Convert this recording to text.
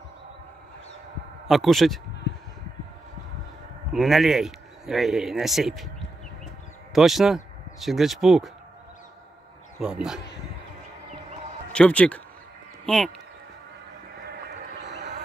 А кушать? Ну налей. Эй, насыпь. Точно? Чингачгук. Ладно. Чубчик.